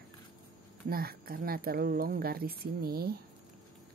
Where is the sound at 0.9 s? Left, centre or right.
Right.